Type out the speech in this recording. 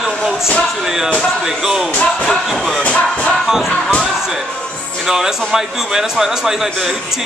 Still hold true to their goals. Still keep a positive mindset. You know, that's what Mike do, man. That's why he's like the team.